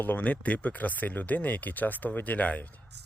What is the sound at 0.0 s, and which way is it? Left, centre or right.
Speech, left.